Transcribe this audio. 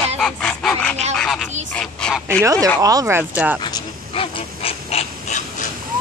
I know, they're all revved up.